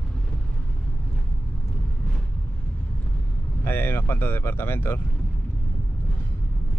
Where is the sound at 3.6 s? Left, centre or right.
Left.